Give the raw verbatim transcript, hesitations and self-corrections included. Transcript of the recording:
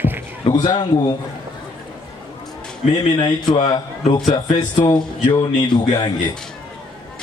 Ndugu zangu, mimi naitwa Doctor Festo John Dugange.